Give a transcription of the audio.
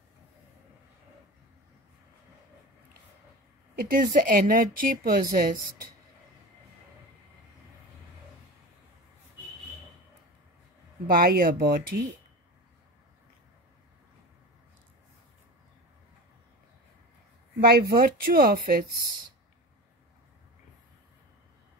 It is the energy possessed by a body by virtue of its